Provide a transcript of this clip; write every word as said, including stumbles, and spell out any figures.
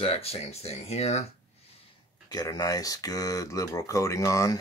Exact same thing here. Get a nice, good liberal coating on.